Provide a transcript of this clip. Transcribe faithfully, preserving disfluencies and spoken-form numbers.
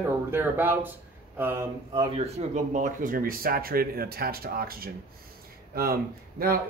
Or thereabouts um, of your hemoglobin molecules are gonna be saturated and attached to oxygen. Um, now,